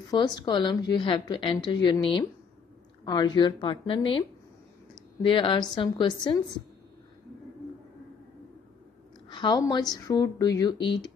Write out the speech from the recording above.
First column, you have to enter your name or your partner name. There are some questions. How much fruit do you eat